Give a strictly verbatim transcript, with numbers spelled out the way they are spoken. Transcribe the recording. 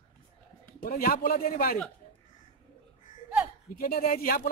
परत ह्या पोलात ये आणि बाहेर ये. विकेट नाही द्यायची ह्या पोलात.